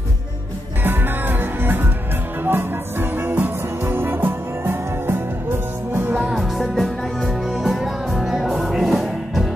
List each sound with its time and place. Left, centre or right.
0.8 s music: right
6.3 s music: centre